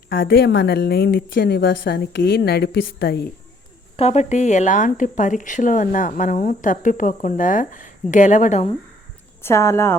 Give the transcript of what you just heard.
అదే మనల్ని నిత్య నివాసానికి నడిపిస్తాయి. కాబట్టి ఎలాంటి పరీక్షలో అన్నా మనం తప్పిపోకుండా గెలవడం చాలా.